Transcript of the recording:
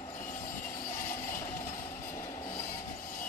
(no speech)